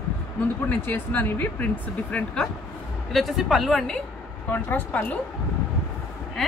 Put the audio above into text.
ముందు కూడా నేను చేస్తున్నాను ఇవి ప్రింట్స్ డిఫరెంట్గా. ఇది వచ్చేసి పళ్ళు అండి, కాంట్రాస్ట్ పళ్ళు.